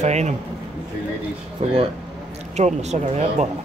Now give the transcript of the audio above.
Fine him. For what? Dropping the cigarette butt.